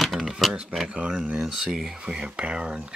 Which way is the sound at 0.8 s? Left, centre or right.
Right.